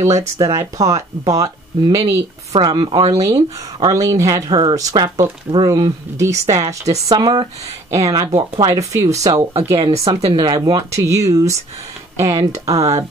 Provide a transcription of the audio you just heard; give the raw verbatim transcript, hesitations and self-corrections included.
That I bought, bought many from Arlene. Arlene had her scrapbook room destash this summer, and I bought quite a few. So again, it's something that I want to use and uh,